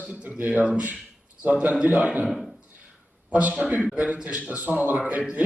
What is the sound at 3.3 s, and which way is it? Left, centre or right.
A man's voice, right.